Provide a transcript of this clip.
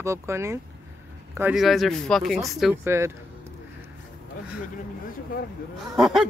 کباب کنین. God, you guys are fucking stupid. دونه دونه میندازی چه فرقی داره؟